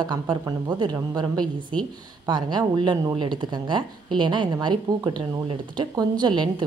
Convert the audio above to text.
Compare பண்ணும்போது ரொம்ப ரொம்ப ஈஸி. பாருங்கள், உள்ள நூல் எடுத்துக்கோங்க. இல்லைன்னா இந்த மாதிரி பூ கட்டுற நூல் எடுத்துகிட்டு கொஞ்சம் லென்த்.